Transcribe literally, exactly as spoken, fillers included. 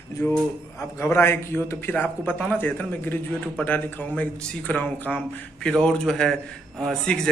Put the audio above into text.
जो आप घबराए क्यों, तो फिर आपको बताना चाहिए था ना, मैं ग्रेजुएट हूँ, पढ़ा लिखा हूँ, मैं सीख रहा हूँ काम, फिर और जो है आ, सीख।